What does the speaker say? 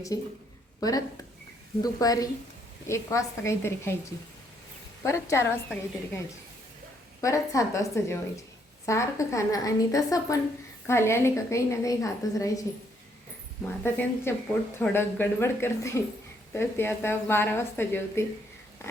परत दुपारी 1 वाजता काहीतरी खायची, परत 4 वाजता काहीतरी खायची, परत 7 वाजता जेवायची. सारखं खाणं. आणि तसं पण खाली आले का काही ना काही खातच राहायचे. मग आता त्यांचे पोट थोडं गडबड करते, तर ते आता 12 वाजता जेवते.